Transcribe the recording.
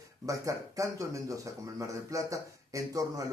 Va a estar tanto en Mendoza como en Mar del Plata en torno al